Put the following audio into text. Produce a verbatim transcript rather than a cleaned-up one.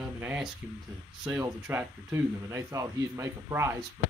and ask him to sell the tractor to them, and they thought he'd make a price, but